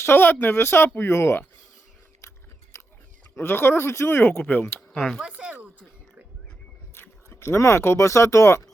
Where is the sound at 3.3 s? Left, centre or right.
Left.